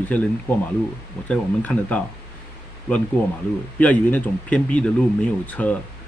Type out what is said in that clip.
有些人过马路，我们看得到，乱过马路，不要以为那种偏僻的路没有车。